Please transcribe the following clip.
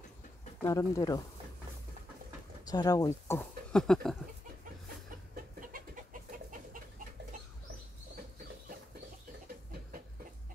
나름대로 잘하고 있고.